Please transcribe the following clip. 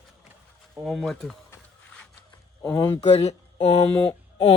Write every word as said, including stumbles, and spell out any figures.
ઓમ હતું, ઓમ કરી ઓમ.